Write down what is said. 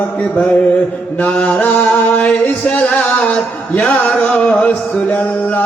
আকবার, নারায়ে রিসালাত ইয়া রাসূলুল্লাহ।